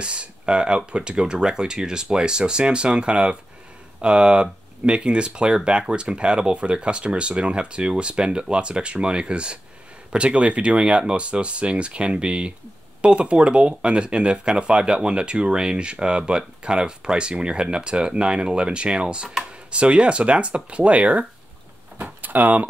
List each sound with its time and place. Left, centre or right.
0.0 s speech: right